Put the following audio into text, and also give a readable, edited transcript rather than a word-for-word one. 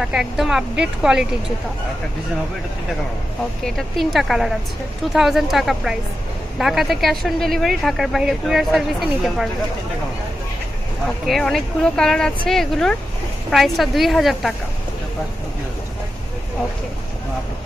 টাকা, একদম আপডেট কোয়ালিটির জুতা। একটা ডিজাইন হবে, এটা তিনটা কালার হবে। ওকে, এটা তিনটা কালার আছে, 2000 টাকা প্রাইস। ঢাকাতে cash on delivery, ঢাকার বাইরে কুরিয়ার সার্ভিসে নিতে পারবে। তিনটা কালার। ওকে, অনেকগুলো কালার আছে, এগুলোর প্রাইসটা 2000 টাকা। ওকে।